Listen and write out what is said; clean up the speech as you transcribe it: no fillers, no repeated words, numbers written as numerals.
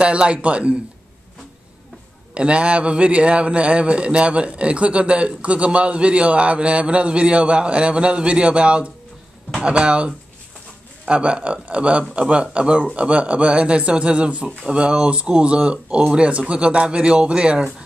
That like button. And I have a video. And click on my other video. I have another video about. And I have another video about anti-Semitism about schools over there. So click on that video over there.